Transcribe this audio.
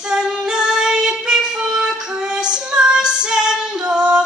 The night before Christmas and all.